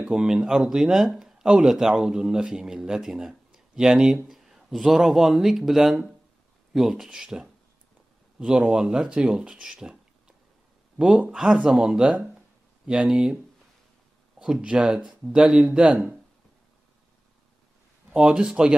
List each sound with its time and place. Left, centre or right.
0.1 s a man's voice: right
1.7 s a man's voice: centre
8.5 s speech: right
11.0 s speech: right
11.7 s a man's voice: centre
14.4 s a sound: centre
14.8 s speech: right
18.1 s speech: right